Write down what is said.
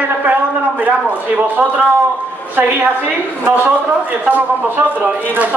El espejo donde nos miramos. Si vosotros seguís así, nosotros estamos con vosotros. Y nosotros.